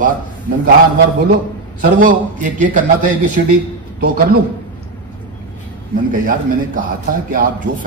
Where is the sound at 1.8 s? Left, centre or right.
Right.